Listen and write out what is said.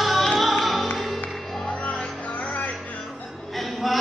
And